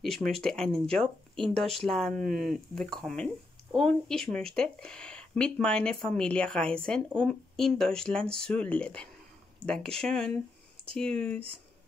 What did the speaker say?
Ich möchte einen Job in Deutschland bekommen und ich möchte mit meiner Familie reisen, um in Deutschland zu leben. Dankeschön. Tschüss.